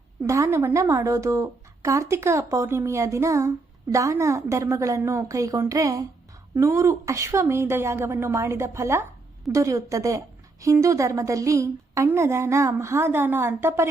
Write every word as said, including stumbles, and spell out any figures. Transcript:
ದಾನವನ್ನು ಮಾಡೋದು. ಕಾರ್ತಿಕ ಪೌರ್ಣಿಮೆಯ ದಿನ ದಾನ ಧರ್ಮಗಳನ್ನು ಕೈಗೊಂಡ್ರೆ ನೂರು ಅಶ್ವಮೇಧ ಯಾಗವನ್ನು ಮಾಡಿದ ಫಲ ದೊರೆಯುತ್ತದೆ. ಹಿಂದೂ ಧರ್ಮದಲ್ಲಿ ಅನ್ನದಾನ ಮಹಾದಾನ ಅಂತ.